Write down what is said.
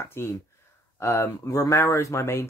Team. Romero's my main.